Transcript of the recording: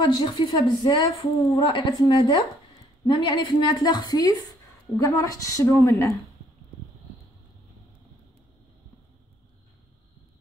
تجي خفيفة بزاف ورائعة المذاق، même يعني في الماكلة خفيف وكاع ما راح تشبعوا منه.